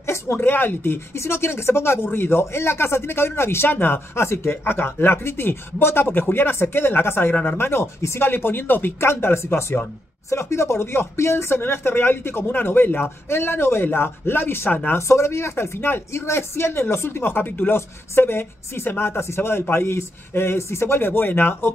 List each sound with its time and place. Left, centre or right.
0.0 s a sound: left
0.4 s speech: left
14.9 s speech: left
17.7 s speech: left